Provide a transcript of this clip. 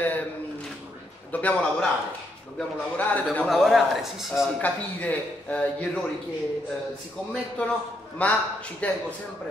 Dobbiamo lavorare, Dobbiamo lavorare, sì. Capire gli errori che si commettono, ma ci tengo sempre.